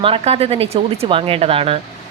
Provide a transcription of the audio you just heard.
മറക്കാതെ തന്നെ ചോദിച്ചു വാങ്ങേണ്ടതാണ്.